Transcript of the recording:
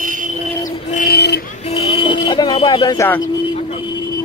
Ɔdɛ na abɔ abɛn saa.